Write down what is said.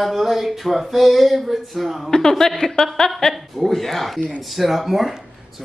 The lake to our favorite song. Oh my God. Oh yeah. You can sit up more. So